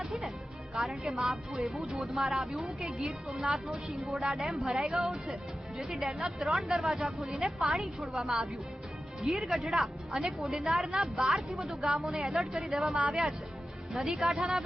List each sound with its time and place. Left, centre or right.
0.0 s music: centre
0.7 s a woman's voice: centre
1.1 s speech: centre
7.0 s speech: centre
7.6 s speech: centre